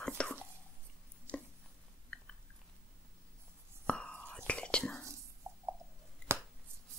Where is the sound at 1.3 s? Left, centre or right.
Centre.